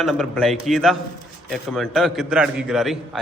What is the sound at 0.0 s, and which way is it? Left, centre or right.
A man's voice, centre.